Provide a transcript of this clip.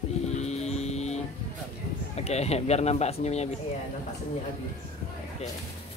Oke, biar nampak senyumnya Abi. Iya, nampak senyumnya Abi. Oke.